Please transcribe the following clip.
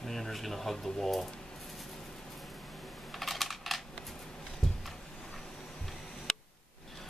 Commander's going to hug the wall.